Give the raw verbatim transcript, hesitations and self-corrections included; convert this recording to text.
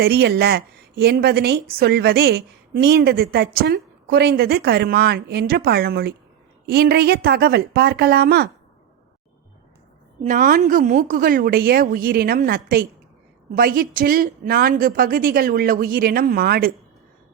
சரியல்ல என்பதனை சொல்வதே நீண்டது தச்சன் குறைந்தது கருமான் என்ற பழமொழி. இன்றைய தகவல் பார்க்கலாமா? நான்கு மூக்குகள் உடைய உயிரினம் நத்தை. வயிற்றில் நான்கு பகுதிகள் உள்ள உயிரினம் மாடு.